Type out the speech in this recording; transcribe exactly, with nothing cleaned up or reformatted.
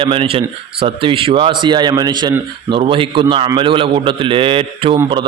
മനുഷ്യൻ, സത്യവിശ്വാസിയായ മനുഷ്യൻ നിർവഹിക്കുന്ന അമലുകളെ കൂട്ടത്തിൽ ഏറ്റവും പ്രധാന.